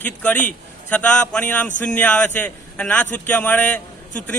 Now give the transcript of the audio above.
લેખિત કરી છતાં પરિણામ શૂન્ય આવે છે અને ના છૂટકે અમારે ચૂંટણી.